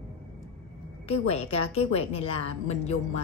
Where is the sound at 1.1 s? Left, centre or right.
Centre.